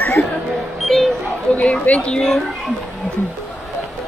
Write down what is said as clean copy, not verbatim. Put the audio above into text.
Okay, thank you.